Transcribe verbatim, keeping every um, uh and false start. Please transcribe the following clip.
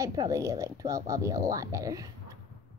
I probably get like twelve. I'll be a lot better.